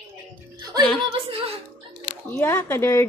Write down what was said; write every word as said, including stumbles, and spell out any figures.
Uy, lumabas na! Yeah, kader.